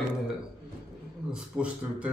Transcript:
З поштою.